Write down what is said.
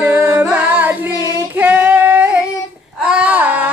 מדליקים.